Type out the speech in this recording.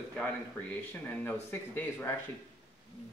God in creation, and those 6 days were actually